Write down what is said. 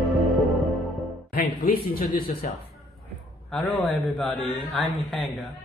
Hank, please introduce yourself. Hello everybody, I'm Hank.